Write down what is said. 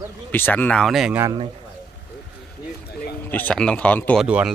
พี่สันหนาวแน่งานนี้ พี่สันต้องถอนตัวด่วน